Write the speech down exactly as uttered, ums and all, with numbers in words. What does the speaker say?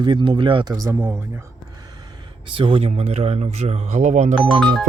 Відмовляти в замовленнях. Сьогодні в мене реально вже голова нормально.